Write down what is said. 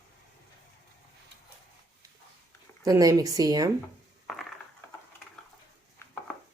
നന്നായി മിക്സ് ചെയ്യാം.